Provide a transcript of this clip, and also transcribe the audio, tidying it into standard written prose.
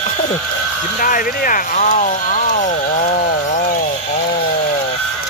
กินได้ไหมเนี่ยเอาเอาเอาเอาเอา